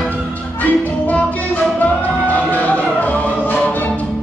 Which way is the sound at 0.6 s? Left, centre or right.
Left.